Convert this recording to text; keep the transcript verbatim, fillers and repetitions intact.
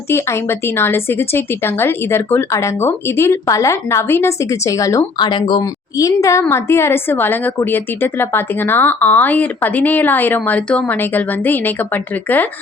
ஐம்பத்தி நாலு சிகிச்சை திட்டங்கள் இதற்குள் அடங்கும். இதில் பல நவீன சிகிச்சைகளும் அடங்கும். இந்த மத்திய அரசு வழங்கக்கூடிய திட்டத்தில் பார்த்தீங்கன்னா ஆயிர பதினேழாயிரம் மருத்துவமனைகள் வந்து இணைக்கப்பட்டிருக்கு.